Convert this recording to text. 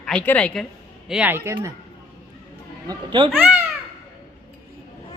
ऐकर ऐकर, ए ऐकर ना, नको, ठेव ठेव.